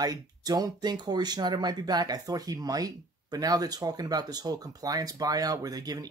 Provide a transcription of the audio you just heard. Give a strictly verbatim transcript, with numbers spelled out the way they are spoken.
I don't think Cory Schneider might be back. I thought he might, but now they're talking about this whole compliance buyout where they're giving